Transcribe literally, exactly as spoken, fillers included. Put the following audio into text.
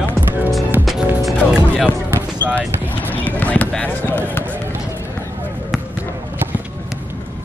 So yeah, we're outside H P playing basketball.